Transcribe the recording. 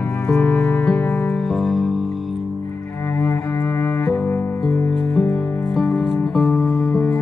(no speech)